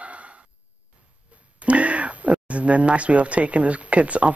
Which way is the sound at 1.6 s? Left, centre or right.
Right.